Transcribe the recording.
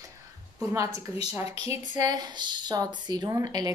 Բուրմատիկովի շարքից է, շատ սիրուն,